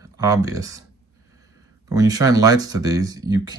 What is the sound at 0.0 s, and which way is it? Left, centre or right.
Speech, centre.